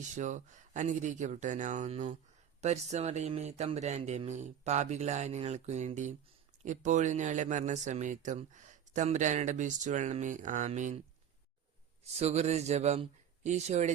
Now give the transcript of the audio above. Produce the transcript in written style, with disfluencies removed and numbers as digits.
ഈശോ അനുഗ്രഹിക്കപ്പെട്ടവനാവുന്നു. പരിശുദ്ധ മറിയമേ, തമ്പുരാന്റെ അമ്മേ, പാപികളായ ഞങ്ങൾക്ക് വേണ്ടി എപ്പോഴും ഞങ്ങളുടെ മരണസമയത്തും തമ്പുരാനോട് അപേക്ഷിച്ചുകൊള്ളണമേ. ആമേൻ. സുകൃത ജപം. ഈശോയുടെ